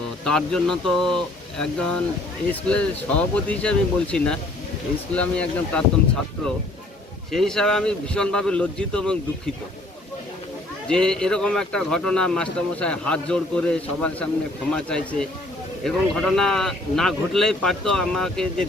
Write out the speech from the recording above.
তার জন্য তো একজন এই স্কুলের সভাপতি হিসেবে আমি বলছি না, এই স্কুলে আমি একজন প্রাক্তন ছাত্র, সেই হিসাবে আমি ভীষণভাবে লজ্জিত এবং দুঃখিত যে এরকম একটা ঘটনা, মাস্টারমশাই হাত জোড় করে সবার সামনে ক্ষমা চাইছে, এরকম ঘটনা না ঘটলেই পারতো। আমাকে যে।